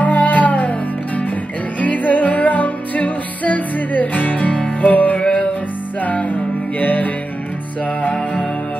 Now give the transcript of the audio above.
And either I'm too sensitive or else I'm getting soft.